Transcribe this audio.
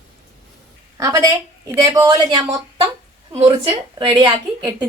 അപ്പൊ ദേ ഇതേപോലെ ഞാൻ മൊത്തം മുറിച്ച് റെഡിയാക്കി കെട്ടി.